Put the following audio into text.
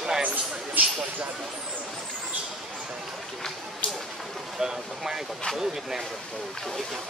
ខ្មែរក៏ធ្វើវៀតណាមក៏ធ្វើជួយគេ។